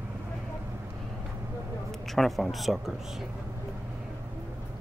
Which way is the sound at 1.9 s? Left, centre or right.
Centre.